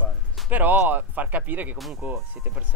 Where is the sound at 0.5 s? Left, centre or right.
Right.